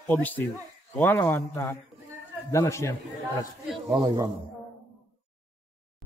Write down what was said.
Obistini. Hvala vam na današnjem razgovoru. Hvala i vama.